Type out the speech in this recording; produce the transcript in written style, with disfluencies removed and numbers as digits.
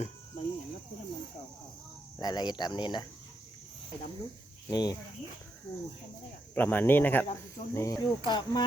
รายละเอียดตามนี้นะ นี่ ประมาณนี้นะครับ นี่ อยู่กับมา